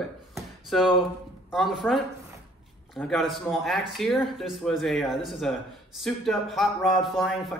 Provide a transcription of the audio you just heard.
So on the front, I've got a small axe here. This is a souped up hot rod flying.